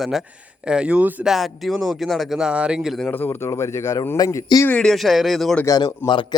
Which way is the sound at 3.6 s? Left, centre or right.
Left.